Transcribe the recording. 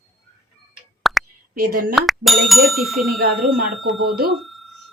ಇದನ್ನು ಬೆಳಗ್ಗೆ ಟಿಫಿನಿಗಾದರೂ ಮಾಡ್ಕೋಬೋದು.